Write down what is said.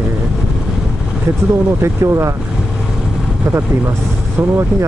鉄道の鉄橋がかかっています。その脇に